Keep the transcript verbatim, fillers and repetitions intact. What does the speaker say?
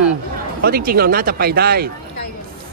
เพราะจริงๆเราน่าจะไปได้